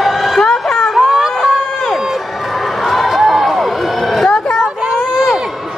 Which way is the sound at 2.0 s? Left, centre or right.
Centre.